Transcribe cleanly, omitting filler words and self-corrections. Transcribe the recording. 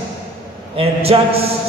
And Judge.